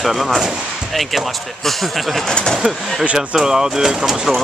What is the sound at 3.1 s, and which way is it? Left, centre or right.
Speech, centre.